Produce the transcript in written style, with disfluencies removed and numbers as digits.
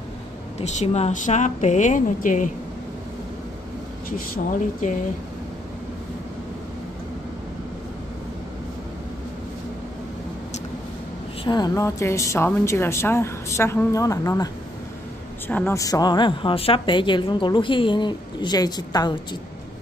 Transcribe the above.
Thì chỉ mà sa bể nó chè chỉ xó đi chè sao là nó chè xó mình chỉ là sa sa không nhó là nó nè, sa nó xó nữa họ sa bể chè luôn có lúc khi dây chỉ tàu chỉ.